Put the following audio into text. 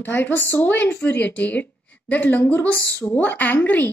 It was so infuriated that Langur was so angry.